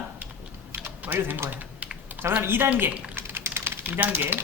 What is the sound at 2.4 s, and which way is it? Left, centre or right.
Speech, right.